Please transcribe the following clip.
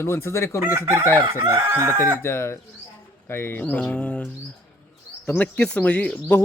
लोणचं जरी करून घेतलं तरी काय अडचण नाही, खाल्लं तरी काही problem नाही. तर नक्कीच म्हणजे बहु.